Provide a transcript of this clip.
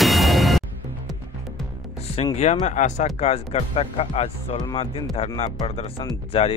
सिंघिया में आशा कार्यकर्ता का आज 16वां दिन धरना प्रदर्शन जारी।